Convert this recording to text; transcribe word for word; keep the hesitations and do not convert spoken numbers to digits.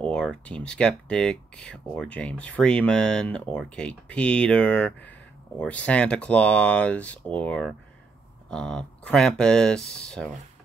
Or Team Skeptic, or James Freeman, or Kate Peter, or Santa Claus, or uh, Krampus, or